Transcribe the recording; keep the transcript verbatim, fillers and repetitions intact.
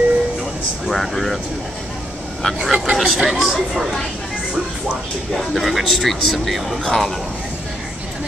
Where I grew up. I grew up in the streets. The rugged streets of the old Harlem.